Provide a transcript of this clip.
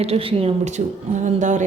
ക്ഷീണം പിടിച്ചു. എന്താ പറയുക.